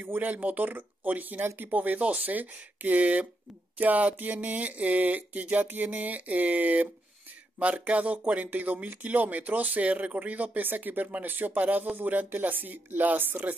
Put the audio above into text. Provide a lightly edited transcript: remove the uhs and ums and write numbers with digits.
Figura el motor original tipo V12 que ya tiene marcados 42.000 kilómetros recorrido, pese a que permaneció parado durante las